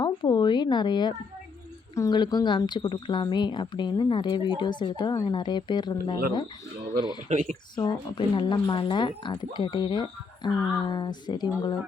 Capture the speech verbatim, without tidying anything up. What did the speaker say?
போய் நிறைய உங்களுக்கும் காமிச்சு கொடுக்கலாமே அப்படின்னு நிறைய வீடியோஸ் எடுத்தோம். அங்கே நிறைய பேர் இருந்தாங்க. ஸோ அப்படி நல்ல மழை, அதுக்கிடையில சரி உங்களை.